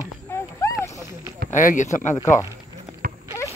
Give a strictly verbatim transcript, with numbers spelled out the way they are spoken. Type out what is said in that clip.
I gotta get something out of the car.